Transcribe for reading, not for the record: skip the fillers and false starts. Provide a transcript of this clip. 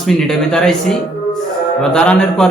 Minute আমি দাঁড়াইছি। এবার দাঁড়ানোর পর।